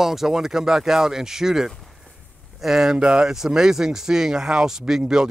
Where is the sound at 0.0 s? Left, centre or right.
Centre.